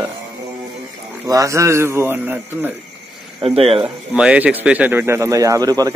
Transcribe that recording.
వాసన చూపు అన్నట్టున్నది. అంతే కదా. మహేష్ ఎక్స్ప్రెషన్ అంటే పెట్టినట్టు అన్న 50 రూపాయలకి.